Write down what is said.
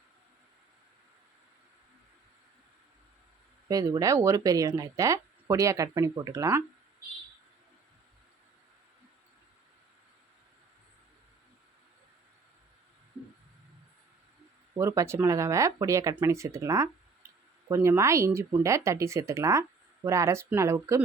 இப்போ இது கூட ஒரு பெரிய வெங்காயத்தை பொடியாக கட் பண்ணி போட்டுக்கலாம். ஒரு பச்சை மிளகாவை பொடியாக கட் பண்ணி சேர்த்துக்கலாம். கொஞ்சமாக இஞ்சி பூண்டை தட்டி சேர்த்துக்கலாம். ஒரு அரை ஸ்பூன் அளவுக்கு.